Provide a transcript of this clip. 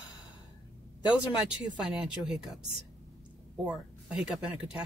Those are my two financial hiccups, or a hiccup and a catastrophe.